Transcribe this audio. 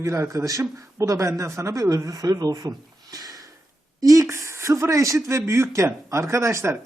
Arkadaşım. Bu da benden sana bir özlü söz olsun. X sıfıra eşit ve büyükken arkadaşlar.